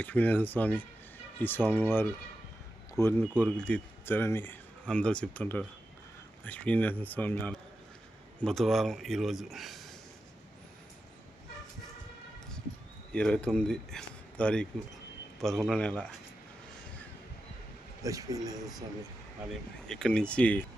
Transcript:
లక్ష్మీనరసింహ స్వామి, ఈ స్వామివారు కోరిన కోరికలు తీరుతారని అందరూ చెప్తుంటారు. లక్ష్మీనరసింహ స్వామి బుధవారం ఈరోజు 29 తారీఖు 11వ నెల లక్ష్మీనరసింహ స్వామి ఆలయం. ఇక్కడి నుంచి.